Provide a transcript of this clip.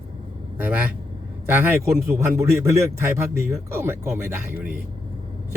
ใช่ไหม จะให้คนสุพรรณบุรีไปเลือกไทยภักดีก็ไม่ได้อยู่ดี